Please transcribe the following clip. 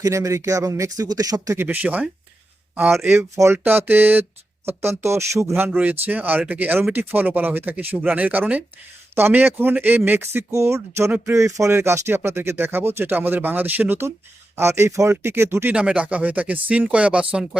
America এবং মেক্সিকোতে সব থেকে বেশি হয়। আর এই ফলটাতে অত্যন্ত সুঘ্রাণ রয়েছে, আর এটাকে অ্যারোমেটিক ফলও বলা হয়ে থাকে সুঘ্রাণের কারণে। তো আমি এখন এই মেক্সিকোর জনপ্রিয় এই ফলের গাছটি আপনাদেরকে দেখাবো, যেটা আমাদের বাংলাদেশের নতুন। আর এই ফলটিকে দুটি নামে ডাকা হয়ে থাকে, সিনকয়া বা সনকয়া।